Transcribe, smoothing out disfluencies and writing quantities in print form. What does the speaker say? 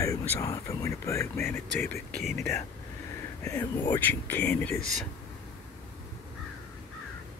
Homes on from Winnipeg, Manitoba, Canada. And watching Canada's.